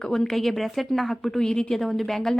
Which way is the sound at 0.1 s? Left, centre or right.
Centre.